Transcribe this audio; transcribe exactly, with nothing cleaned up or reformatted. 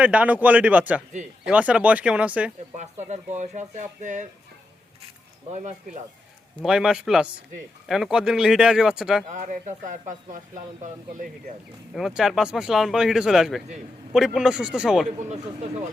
ডানো quality বাচ্চা। জি। এ বাচ্চার বয়স কেমন আছে? এই বাচ্চাটার বয়স আছে আপনার নয় মাস প্লাস। নয় মাস প্লাস। জি। এখন কতদিন গেলে হিটে আসবে বাচ্চাটা? আর এটা চার পাঁচ মাস লালন পালন করলে হিটে আসবে। এখন চার পাঁচ মাস লালন পালন হিটে চলে আসবে। জি। পরিপূর্ণ সুস্থ সবল। পরিপূর্ণ সুস্থ সবল।